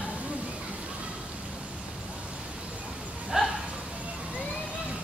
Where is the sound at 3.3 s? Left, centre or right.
Centre.